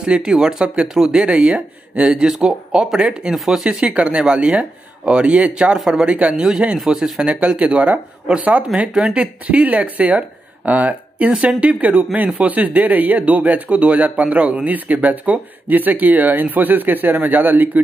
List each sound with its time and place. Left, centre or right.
0.0 s speech: centre
3.6 s speech: centre
6.8 s speech: centre
7.2 s speech: right
12.4 s speech: right